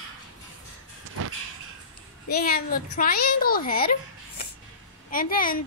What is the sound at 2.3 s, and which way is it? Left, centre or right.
A child's voice, left.